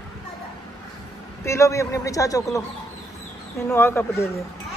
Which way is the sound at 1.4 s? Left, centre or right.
Centre.